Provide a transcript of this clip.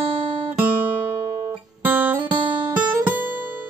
(no speech)